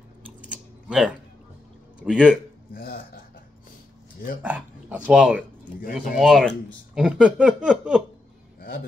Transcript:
There. We good. Yep. I swallowed it. You get some water. I've